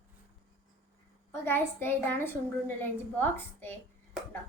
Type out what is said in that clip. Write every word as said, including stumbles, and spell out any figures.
അപ്പോൾ ഗൈസ്, ദേ ഇതാണ് ശുണ്ടുവിന്റെ lunch box. ദേ ഉണ്ടോ?